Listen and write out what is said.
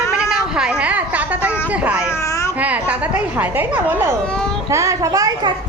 মেনে নাও হাই। হ্যাঁ, তাতাটাই হচ্ছে হাই। হ্যাঁ, তাতাটাই হাই, তাই না বলো? হ্যাঁ, সবাই।